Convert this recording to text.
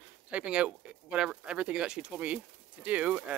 typing out everything that she told me to do.